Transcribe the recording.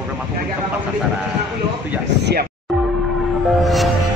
Program apapun tepat sasaran. Itu ya. Siap.